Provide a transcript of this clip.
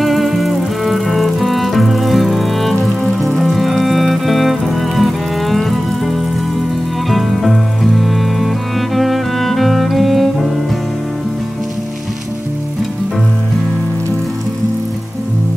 (no speech)